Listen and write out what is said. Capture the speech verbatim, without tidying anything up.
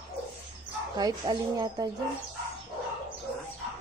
Kahit alin yata dyan.